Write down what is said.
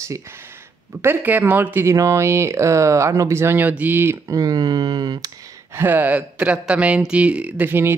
Perché molti di noi hanno bisogno di trattamenti definiti